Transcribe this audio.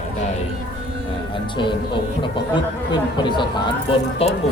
ได้ อัญเชิญองค์พระประคุตขึ้นประดิษฐานบนโต๊ะหมู่